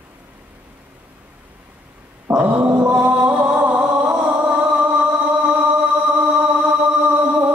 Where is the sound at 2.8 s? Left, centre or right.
Right.